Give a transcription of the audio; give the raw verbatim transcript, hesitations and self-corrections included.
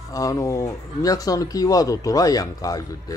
あの、宮さんのキーワードトライやんか、言うて。